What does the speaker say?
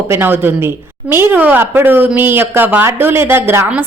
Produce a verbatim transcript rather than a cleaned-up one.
Open అవుతుంది. మీరు అప్పుడు మీ యొక్క వార్డు లేదా గ్రామ.